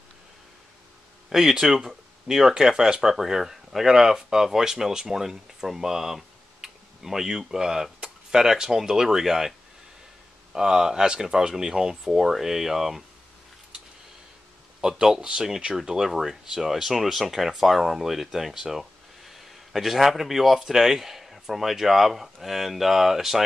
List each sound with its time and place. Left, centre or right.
1.3 s speech: centre
10.5 s speech: centre
14.8 s speech: centre